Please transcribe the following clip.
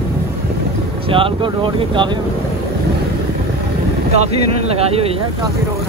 Sialkot road की काफ़ी उन्होंने लगाई हुई है, काफ़ी रोड।